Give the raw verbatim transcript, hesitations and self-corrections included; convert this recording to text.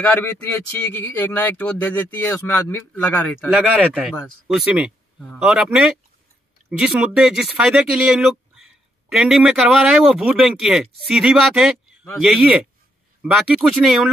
सरकार भी इतनी अच्छी है कि एक ना एक चोट दे देती है, उसमें आदमी लगा रहता है। लगा रहता है बस उसी में। हाँ। और अपने जिस मुद्दे, जिस फायदे के लिए इन लोग ट्रेंडिंग में करवा रहे हैं, वो वोट बैंक की है। सीधी बात है, यही है, बाकी कुछ नहीं। उन।